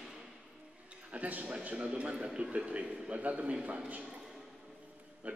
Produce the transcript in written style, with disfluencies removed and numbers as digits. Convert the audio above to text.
Adesso faccio una domanda a tutte e tre, guardatemi in faccia.